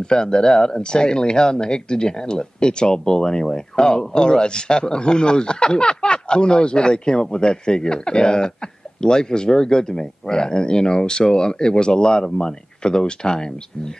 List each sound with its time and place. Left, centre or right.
0.0 s a man's voice: left